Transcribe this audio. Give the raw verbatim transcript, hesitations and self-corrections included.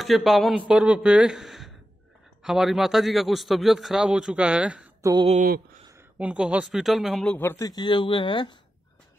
के पावन पर्व पे हमारी माता जी का कुछ तबीयत खराब हो चुका है, तो उनको हॉस्पिटल में हम लोग भर्ती किए हुए हैं।